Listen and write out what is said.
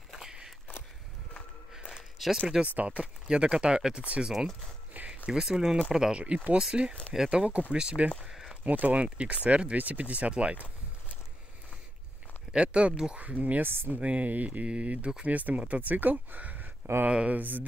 Сейчас придет статор, я докатаю этот сезон и выставлю его на продажу. И после этого куплю себе Motoland XR 250 Lite. Это двухместный мотоцикл с